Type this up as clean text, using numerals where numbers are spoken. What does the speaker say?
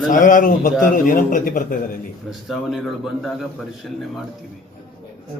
ಸಾವಿರಾರು ಭಕ್ತರು ದಿನಂಪ್ರತಿ ಬರ್ತಾ ಇದ್ದಾರೆ ಇಲ್ಲಿ. ಪ್ರಸ್ತಾವನೆಗಳು ಬಂದಾಗ ಪರಿಶೀಲನೆ ಮಾಡ್ತೀವಿ.